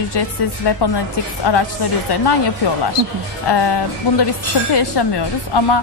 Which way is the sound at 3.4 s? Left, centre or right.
Left.